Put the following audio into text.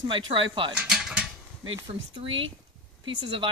My tripod, made from 3 pieces of